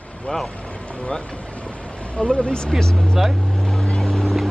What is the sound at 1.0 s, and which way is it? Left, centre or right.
Speech, centre.